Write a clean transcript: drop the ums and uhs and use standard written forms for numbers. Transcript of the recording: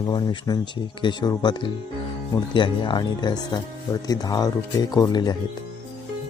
भगवान विष्णूंची केशव रूपातील मूर्ती आहे आणि त्यावरती 10 रुपये कोरलेले आहेत.